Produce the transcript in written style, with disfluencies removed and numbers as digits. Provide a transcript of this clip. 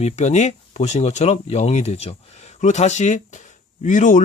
밑변이 보신 것처럼 0이 되죠. 그리고 다시 위로.